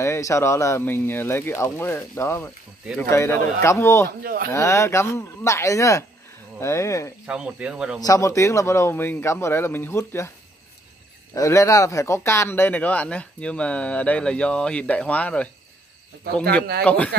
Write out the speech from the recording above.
Đấy, sau đó là mình lấy cái ống ấy, đó, cái cây đấy cắm vô. Đó, cắm đại nhá. Đấy. Sau một tiếng bắt đầu Sau một tiếng là bắt đầu mình cắm vào đấy là mình hút nhá. Lẽ ra là phải có can đây này các bạn nhé, nhưng mà ở đây là do hiện đại hóa rồi. Công nghiệp.